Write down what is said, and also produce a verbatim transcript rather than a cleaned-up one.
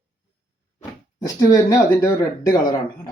Next വരുന്നത് അതിന്റെ red കളറാണ്.